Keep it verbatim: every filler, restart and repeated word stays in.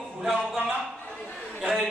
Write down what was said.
لا ربما غير.